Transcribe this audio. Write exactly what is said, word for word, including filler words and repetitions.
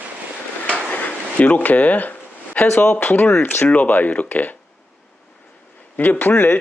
이렇게 해서 불을 질러봐요. 이렇게. 이게 불 낼